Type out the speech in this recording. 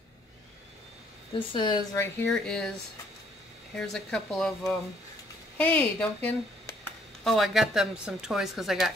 This is, right here is, here's a couple of, hey, Duncan. Oh, I got them some toys because I got